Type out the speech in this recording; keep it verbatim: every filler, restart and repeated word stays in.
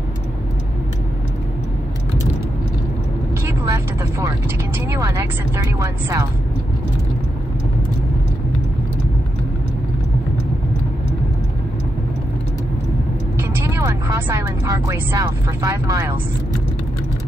Keep left at the fork to continue on exit thirty-one south. Continue on Cross Island Parkway south for five miles.